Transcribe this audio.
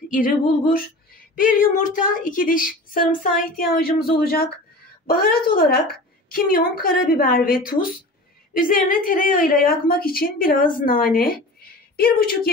iri bulgur, bir yumurta, 2 diş sarımsağa ihtiyacımız olacak. Baharat olarak kimyon, karabiber ve tuz. Üzerine tereyağıyla yakmak için biraz nane, 1,5